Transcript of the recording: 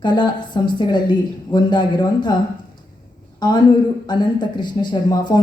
ಕಲಾ ಸಂಸ್ಥೆಗಳಲ್ಲಿ ಒಂದಾಗಿರುವಂಥ ಆನೂರು ಅನಂತ ಕೃಷ್ಣ ಶರ್ಮಾ.